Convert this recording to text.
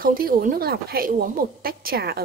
Không thích uống nước lọc, hãy uống một tách trà.